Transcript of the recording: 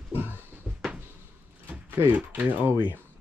Okay, where are we?